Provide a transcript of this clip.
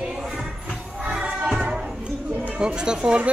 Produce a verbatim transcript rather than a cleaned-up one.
Oh, step forward a bit.